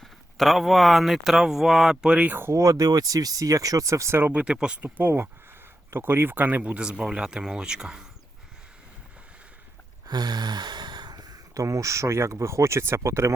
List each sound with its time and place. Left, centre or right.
0.0 s speech: centre
2.0 s speech: centre
2.5 s speech: right
4.2 s speech: centre
4.8 s speech: right; by 8.0 s centre
10.1 s speech: right